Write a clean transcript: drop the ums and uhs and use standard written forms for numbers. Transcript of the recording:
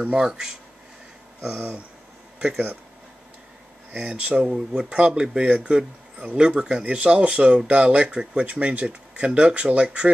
Marx pickup, and so it would probably be a good lubricant. It's also dielectric, which means it conducts electricity.